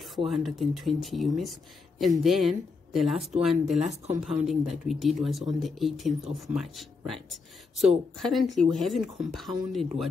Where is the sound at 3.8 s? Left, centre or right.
Right.